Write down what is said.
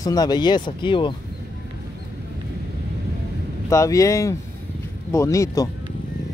Es una belleza aquí, bo. Está bien bonito.